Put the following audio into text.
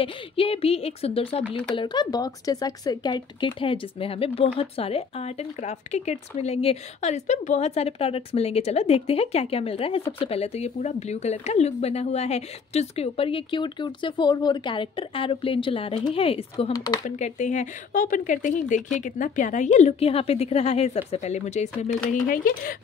ये भी एक सुंदर सा ब्लू कलर का बॉक्स जैसा किट है जिसमें हमें बहुत सारे art and craft के किट्स मिलेंगे और इसमें बहुत सारे प्रोडक्ट्स मिलेंगे। चलो देखते हैं क्या क्या मिल रहा है। सबसे पहले तो ये पूरा ब्लू कलर का लुक बना हुआ है जिसके ऊपर ये क्यूट क्यूट से 4 कैरेक्टर एरोप्लेन चला रहे हैं। इसको हम ओपन करते हैं। ओपन करते ही देखिए कितना प्यारा ये लुक यहाँ पे दिख रहा है। सबसे पहले मुझे इसमें मिल रही है ये।